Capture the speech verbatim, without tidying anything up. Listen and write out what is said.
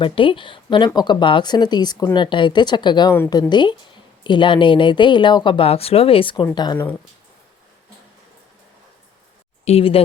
కాబట్టి మనం ఒక బాక్స్ను తీసుకున్నట్టయితే చక్కగా ఉంటుంది. ఇలా నేనైతే ఇలా ఒక బాక్స్లో వేసుకుంటాను. ఈ విధంగా.